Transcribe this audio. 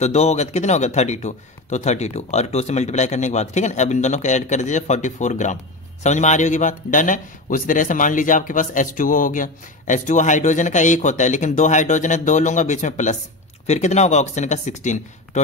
तो 2 हो गया तो कितना हो गया 32, तो 32 और 2 से मल्टीप्लाई करने के बाद, ठीक है ना, अब इन दोनों को ऐड कर दीजिए 44 ग्राम। समझ में आ रही होगी बात, डन है। उसी तरह से मान लीजिए आपके पास H2O हो गया, H2O hydrogen का एक होता है लेकिन 2 हाइड्रोजन है, 2 लूंगा बीच में प्लस, फिर कितना होगा ऑक्सीजन का 16,